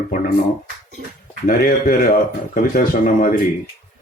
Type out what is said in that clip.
பண்ணணும். நிறைய பேர் கவிதா சொன்ன மாதிரி.